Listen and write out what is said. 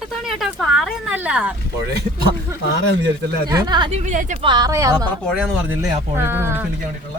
കേട്ടോ, പാറയൊന്നല്ല. പുഴ പാറയാന്ന് വിചാരിച്ചല്ലേ ആദ്യം? ഞാൻ ആദ്യം വിചാരിച്ച പാറയാന്ന്. അപ്പുറം പുഴയാന്ന് പറഞ്ഞില്ലേ, ആ പുഴയെ കൂടെ ഓടിച്ചു കളിക്കാൻ വേണ്ടിയിട്ടുള്ള.